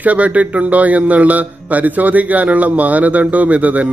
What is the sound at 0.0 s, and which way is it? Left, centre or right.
A man's voice, right.